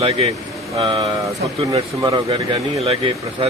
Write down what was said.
అలాగే కొత్తూరు నరసింహారావు గారు కానీ, అలాగే ప్రసాద్.